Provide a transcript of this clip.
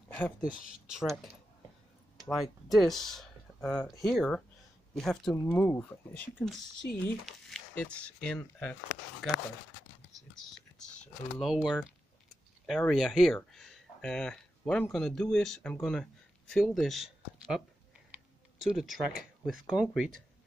Have this track like this here, we have to move, and as you can see, it's in a gutter. It's a lower area here. What I'm gonna do is I'm gonna fill this up to the track with concrete.